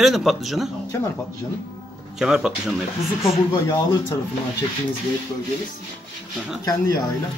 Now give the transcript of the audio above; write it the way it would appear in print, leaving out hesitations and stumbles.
Nerenin patlıcanı? Kemer patlıcanı. Kemer patlıcanını yapıyorsunuz. Kuzu kaburga yağlı tarafından çektiğimiz bir et bölgemiz. Kendi yağıyla.